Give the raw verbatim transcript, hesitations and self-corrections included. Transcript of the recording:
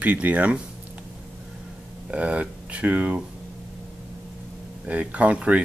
P D M uh, to a concrete.